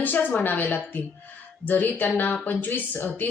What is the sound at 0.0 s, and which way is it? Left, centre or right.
Speech, left.